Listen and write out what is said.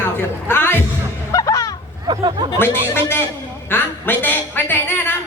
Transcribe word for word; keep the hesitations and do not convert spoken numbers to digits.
เชียวตาย ไม่เตะไม่เตะ ฮะ ไม่เตะ ไม่เตะแน่นะ